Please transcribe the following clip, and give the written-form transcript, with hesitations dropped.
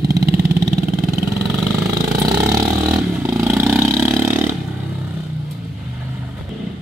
(no speech)